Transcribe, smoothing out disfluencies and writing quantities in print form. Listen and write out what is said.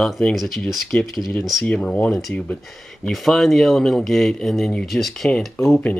Not things that you just skipped because you didn't see them or wanted to, but you find the elemental gate and then you just can't open